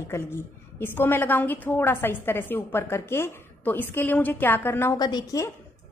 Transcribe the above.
कलगी। इसको मैं लगाऊंगी थोड़ा सा इस तरह से ऊपर करके। तो इसके लिए मुझे क्या करना होगा, देखिए।